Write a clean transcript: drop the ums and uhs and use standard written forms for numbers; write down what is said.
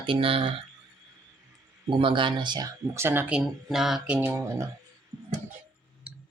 Na gumagana siya. Buksan natin yung ano.